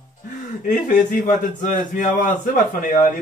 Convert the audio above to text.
Ich weiß nicht, was das soll. Ist mir aber sowas von egal.